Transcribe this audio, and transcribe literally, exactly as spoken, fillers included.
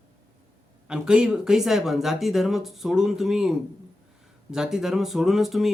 आणि काही काहीच आहे, पण जाती धर्म सोडून तुम्ही, जाती धर्म सोडूनच तुम्ही.